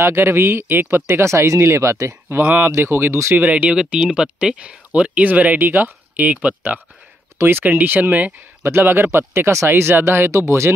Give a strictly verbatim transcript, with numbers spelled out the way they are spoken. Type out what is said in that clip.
आकर भी एक पत्ते का साइज़ नहीं ले पाते। वहाँ आप देखोगे दूसरी वैरायटी के तीन पत्ते और इस वैरायटी का एक पत्ता। तो इस कंडीशन में मतलब अगर पत्ते का साइज़ ज़्यादा है तो भोजन।